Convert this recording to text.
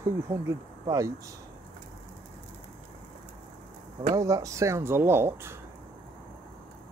200 baits. I know that sounds a lot.